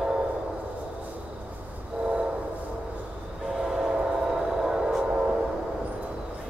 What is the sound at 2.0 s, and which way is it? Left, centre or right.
Train, centre.